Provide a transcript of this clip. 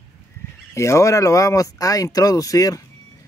Y ahora lo vamos a introducir.